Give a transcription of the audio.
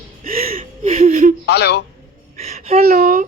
Hello. Hello.